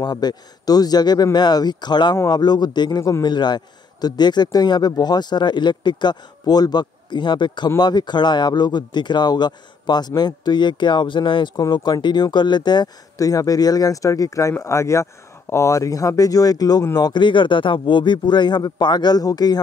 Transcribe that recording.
वहाँ पे। तो उस जगह पे मैं अभी खड़ा हूँ, आप लोगों को देखने को मिल रहा है। तो देख सकते हो यहाँ पे बहुत सारा इलेक्ट्रिक का पोल यहाँ पे खम्बा भी खड़ा है, आप लोगों को दिख रहा होगा पास में। तो ये क्या ऑप्शन है, इसको हम लोग कंटिन्यू कर लेते हैं। तो यहाँ पे रियल गैंगस्टर की क्राइम आ गया। और यहाँ पे जो एक लोग नौकरी करता था वो भी पूरा यहाँ पे पागल होके यहाँ।